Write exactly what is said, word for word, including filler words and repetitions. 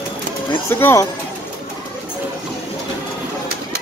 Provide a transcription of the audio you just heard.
Let's go.